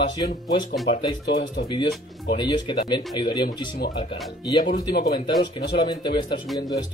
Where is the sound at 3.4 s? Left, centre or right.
Left.